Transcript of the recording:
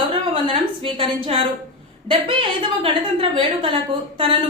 గౌరవ వందనం స్వీకరించారు. 75వ గణతంత్ర వేడుకలకు తనను